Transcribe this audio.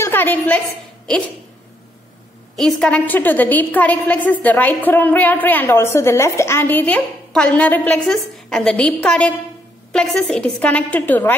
Cardiac plexus, it is connected to the deep cardiac plexus, the right coronary artery and also the left anterior pulmonary plexus, and the deep cardiac plexus, it is connected to right